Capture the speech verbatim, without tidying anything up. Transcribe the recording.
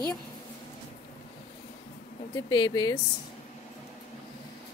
Have the babies.